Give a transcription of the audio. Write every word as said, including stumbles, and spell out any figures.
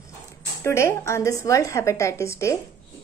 Today on this World Hepatitis Day,